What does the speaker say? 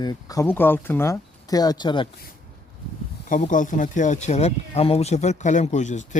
Kabuk altına T açarak, kabuk altına T açarak ama bu sefer kalem koyacağız. T.